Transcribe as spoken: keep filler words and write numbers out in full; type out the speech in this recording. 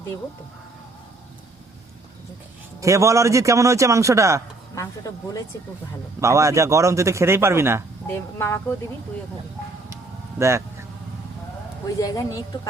দেবো তো। খেয়ে বল অরিজিৎ, কেমন হয়েছে মাংসটা? মাংসটা বলেছে খুব ভালো। বাবা, যা গরম, তুই তো খেতেই পারবি না। দে, মামাকেও দিবি, তুইও খাবি। দেখ। ওই জায়গায় নিয়ে একটু।